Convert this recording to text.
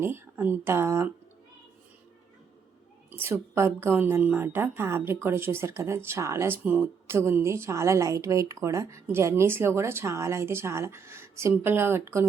అంత సూపర్గా ఉందన్నమాట. ఫ్యాబ్రిక్ కూడా చూసారు కదా, చాలా స్మూత్గా ఉంది, చాలా లైట్ వెయిట్ కూడా. జర్నీస్లో కూడా చాలా అయితే చాలా సింపుల్గా కట్టుకొని.